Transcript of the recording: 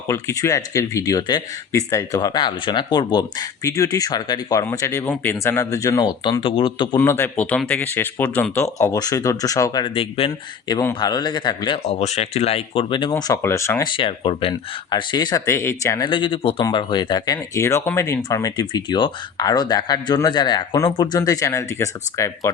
সকল কিছুই আজকের ভিডিওতে বিস্তারিতভাবে আলোচনা করব। ভিডিওটি সরকারি কর্মচারী এবং পেনশনারদের জন্য অত্যন্ত গুরুত্বপূর্ণ, তাই প্রথম থেকে শেষ পর্যন্ত অবশ্যই ধৈর্য সহকারে দেখবেন এবং ভালো লেগে থাকলে অবশ্যই একটি লাইক করবেন এবং সকলের সঙ্গে শেয়ার করবেন। আর সেই সাথে এই চ্যানেলে যদি প্রথমবার হয়ে থাকেন, এরকমের ইনফরমেটিভ ভিডিও আরও দেখার জন্য যারা এখনও পর্যন্ত এই চ্যানেলটিকে সাবস্ক্রাইব করেন।